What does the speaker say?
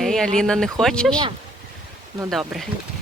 Ей, Аліна, не хочеш? Ні. Ну добре.